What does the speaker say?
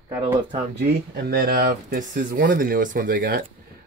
Gotta love Tom G. And then this is one of the newest ones I got.